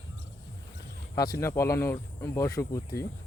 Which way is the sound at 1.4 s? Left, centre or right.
Centre.